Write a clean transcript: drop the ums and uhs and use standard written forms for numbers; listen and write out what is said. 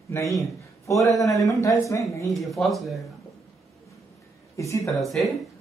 नहीं है। 4 as an element है इसमें? नहीं, ये फॉल्स हो जाएगा। इसी तरह से।